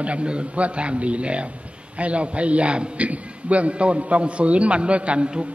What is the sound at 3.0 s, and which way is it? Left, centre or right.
A man's voice, right.